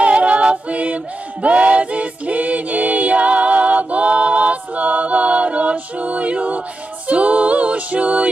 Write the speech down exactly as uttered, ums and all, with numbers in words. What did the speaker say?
Серафим, без истления Бога Слова рождшую, сущую.